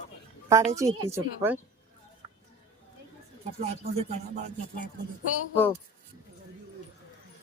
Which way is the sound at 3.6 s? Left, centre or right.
Right.